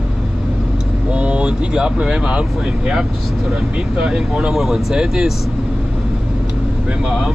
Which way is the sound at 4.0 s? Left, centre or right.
Centre.